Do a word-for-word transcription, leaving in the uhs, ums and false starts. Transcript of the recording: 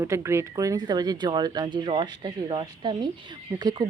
ওটা গ্রেট করে নিয়েছি। তারপরে যে জল, যে রসটা, সেই রসটা আমি মুখে খুব।